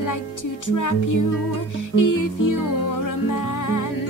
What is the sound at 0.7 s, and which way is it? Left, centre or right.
Music, left.